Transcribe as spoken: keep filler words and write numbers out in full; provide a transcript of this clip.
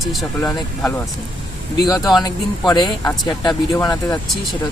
সকলে অনেক ভালো আছেন। বিগত অনেকদিন পরে আজকে একটা ভিডিও বানাতে যাচ্ছি, সেটা।